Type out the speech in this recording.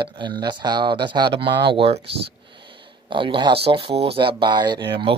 And that's how the mind works. You're gonna have some fools that buy it, and most.